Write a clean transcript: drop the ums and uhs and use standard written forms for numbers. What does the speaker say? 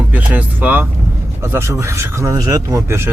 Pierwszeństwa, a zawsze byłem przekonany, że ja tu mam pierwszeństwo.